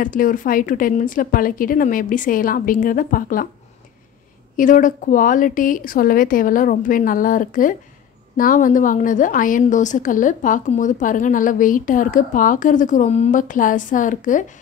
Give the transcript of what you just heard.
நேரத்தில் ஒரு 5 to 10 மினிட்ஸில் பழக்கிட்டு நம்ம எப்படி செய்யலாம் அப்படிங்கிறத பார்க்கலாம். இதோட குவாலிட்டி சொல்லவே தேவையில்ல, ரொம்பவே நல்லா இருக்குது. நான் வந்து வாங்கினது அயன் தோசைக்கல். பார்க்கும்போது பாருங்கள், நல்லா வெயிட்டாக இருக்குது, பார்க்குறதுக்கு ரொம்ப கிளாஸாக இருக்குது.